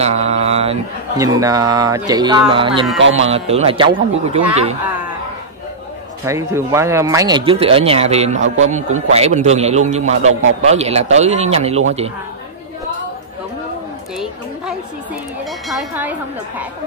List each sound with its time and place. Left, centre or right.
0.0 s speech: right
3.0 s speech: right
3.3 s speech: right
6.2 s speech: centre
15.7 s speech: centre